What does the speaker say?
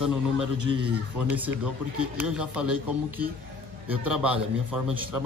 O número de fornecedor, porque eu já falei como que eu trabalho, a minha forma de trabalhar.